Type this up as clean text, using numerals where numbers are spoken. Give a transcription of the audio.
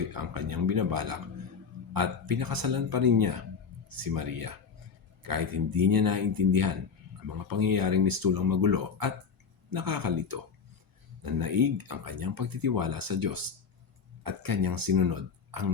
Ang kanyang binabalak at pinakasalan pa rin niya si Maria kahit hindi niya naintindihan ang mga pangyayaring mistulang magulo at nakakalito. Nanaig ang kanyang pagtitiwala sa Diyos at kanyang sinunod ang